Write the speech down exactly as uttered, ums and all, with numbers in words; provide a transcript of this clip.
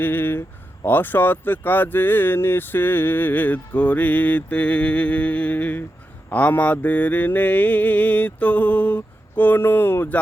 অসৎ কাজে নিষেধ করিতে। আমাদের নেই তো কোনো।